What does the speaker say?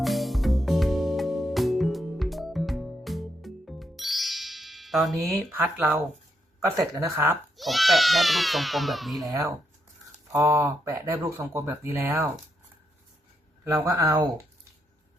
ตอนนี้พัดเราก็เสร็จแล้วนะครับ ผมแปะได้รูปทรงกลมแบบนี้แล้ว พอแปะได้รูปทรงกลมแบบนี้แล้ว เราก็เอา